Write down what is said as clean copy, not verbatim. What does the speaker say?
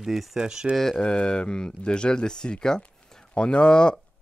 Des sachets de gel de silica. On a.